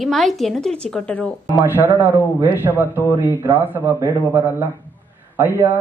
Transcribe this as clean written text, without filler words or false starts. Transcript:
ಮಾಹಿತಿಯನ್ನು ತಿಳಿಸಿಕೊಟ್ಟರು. ನಮ್ಮ ಶರಣರು ವೇಷವ ತೋರಿ ಗ್ರಾಸವ ಬೇಡುವವರಲ್ಲ. ಅಯ್ಯ.